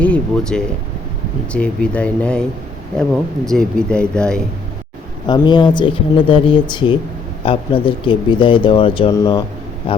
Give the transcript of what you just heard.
বোঝে যে বিদায় নেয় এবং যে বিদায় দেয়। আমি আজ এখানে দাঁড়িয়েছি আপনাদেরকে বিদায় দেওয়ার জন্য।